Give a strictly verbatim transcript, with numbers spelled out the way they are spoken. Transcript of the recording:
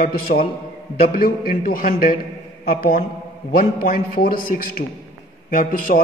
Have to solve W into hundred upon one point four six two. We have to solve.